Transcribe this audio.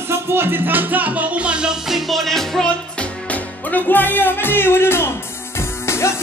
Support it and talk about woman love sing about them front. But the go here, me deal with you know. You